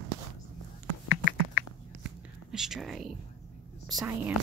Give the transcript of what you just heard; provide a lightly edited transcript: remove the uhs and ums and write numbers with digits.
Let's try cyan.